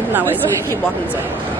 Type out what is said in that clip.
That way, so we keep walking this way.